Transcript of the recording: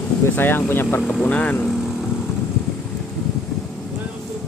Tapi sayang punya perkebunan.